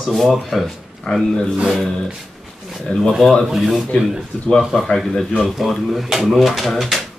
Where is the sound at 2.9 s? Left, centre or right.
Left.